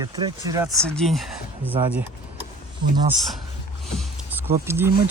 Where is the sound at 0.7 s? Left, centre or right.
Centre.